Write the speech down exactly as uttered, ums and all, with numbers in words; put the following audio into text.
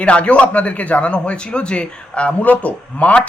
এর আগেও আপনাদেরকে জানানো হয়েছিল যে মূলত মাঠ।